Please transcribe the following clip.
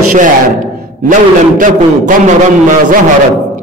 الشاعر: لو لم تكن قمرا ما ظهرت.